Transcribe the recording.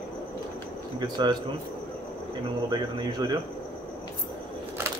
Some good size to them. Came in a little bigger than they usually do.